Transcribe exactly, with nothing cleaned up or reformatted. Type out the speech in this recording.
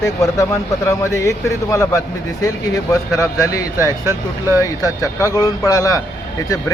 एक वर्तमानपत्रामध्ये एक तरी तुम्हाला बातमी दिसेल की हे बस खराब झाली, हिचा ॲक्सल तुटलं, हिचा चक्का गळून पळाला, याचे ब्रेक.